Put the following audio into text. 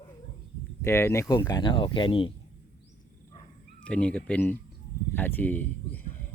แต่ในโครงการเขาเอาแค่นี้ ตัวนี้ก็เป็น อาจสิ